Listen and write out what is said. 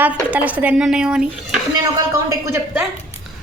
తెలుస్తుంది ఎన్ని ఉన్నాయో అని. ఇప్పుడు నేను ఒకళ్ళ కౌంట్ ఎక్కువ చెప్తా.